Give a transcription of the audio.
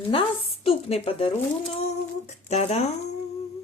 Наступний подарунок. Та-дам!